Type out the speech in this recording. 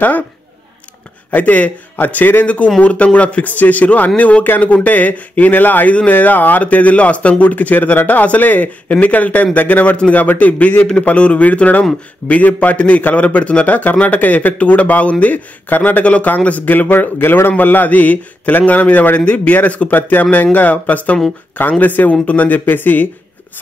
అయితే ఆ చేరేందుకు ముహూర్తం కూడా ఫిక్స్ చేసిరు. అన్ని ఓకే అనుకుంటే ఈ నెల 5 లేదా 6 తేదీల్లో హస్తంగూటికి చేరుతారట. అసలే ఎన్నికల టైం దగ్గర పడుతుంది కాబట్టి బీజేపీని పలువురు వీడుతుండడం బీజేపీ పార్టీని కలవరపెడుతుందట. కర్ణాటక ఎఫెక్ట్ కూడా బాగుంది. కర్ణాటకలో కాంగ్రెస్ గెలవడం వల్ల అది తెలంగాణ మీద పడింది. బీఆర్ఎస్కు ప్రత్యామ్నాయంగా ప్రస్తుతం కాంగ్రెసే ఉంటుందని చెప్పేసి.